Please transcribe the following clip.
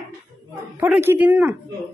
Photo खिचिदिनु न।